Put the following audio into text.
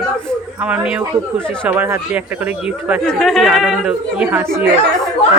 আমার মেয়েও খুব খুশি, সবার হাত দিয়ে একটা করে গিফট পাচ্ছে, কি আনন্দ, কি হাসি ওর।